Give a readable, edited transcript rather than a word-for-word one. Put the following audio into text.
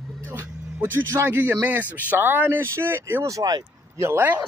What you trying to get your man some shine and shit? It was like your last.